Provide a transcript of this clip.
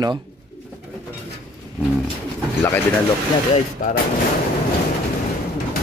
No? Laki din ang lock niya, guys. Parang